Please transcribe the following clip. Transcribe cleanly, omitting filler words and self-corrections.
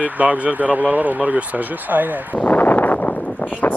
Daha güzel bir arabalar var, onları göstereceğiz. Aynen. En